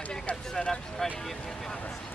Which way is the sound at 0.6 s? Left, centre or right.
Centre.